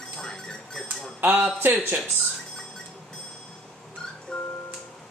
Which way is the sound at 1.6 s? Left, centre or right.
Right.